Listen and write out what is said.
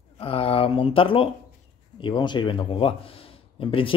A montarlo y vamos a ir viendo cómo va. En principio.